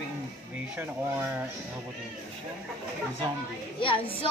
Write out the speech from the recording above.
Invasion or robot invasion? Zombie. Yeah,